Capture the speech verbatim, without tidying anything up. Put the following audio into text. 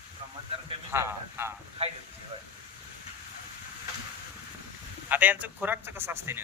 प्रमाण जरा कमी. हा हा. आहे तशी, होय. आता यांचं खुराकचं कसं असते?